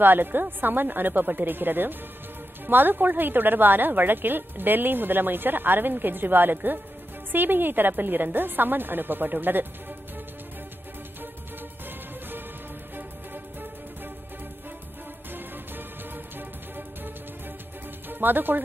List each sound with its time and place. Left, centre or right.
0.0 s a woman's voice: right
12.9 s music: right
15.3 s music: right
18.0 s speech: right